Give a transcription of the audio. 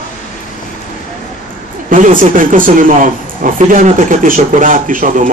Nagyon szépen köszönöm a figyelmeteket, és akkor át is adom.